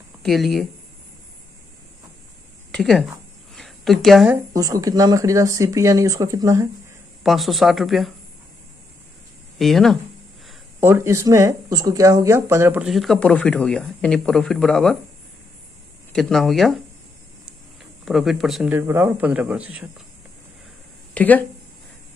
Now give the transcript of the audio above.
के लिए, ठीक है। तो क्या है, उसको कितना में खरीदा, सीपी यानी उसका कितना है 560 रुपया, ये है ना। और इसमें उसको क्या हो गया, 15% का प्रॉफिट हो गया, यानी प्रॉफिट बराबर कितना हो गया, प्रॉफिट परसेंटेज बराबर 15%, ठीक है।